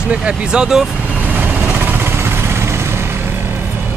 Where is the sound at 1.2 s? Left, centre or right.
Right.